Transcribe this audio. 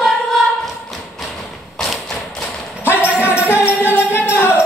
Hai.